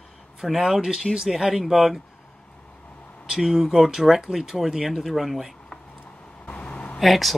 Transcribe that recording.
For now, just use the heading bug to go directly toward the end of the runway. Excellent.